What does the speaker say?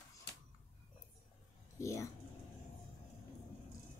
Yeah.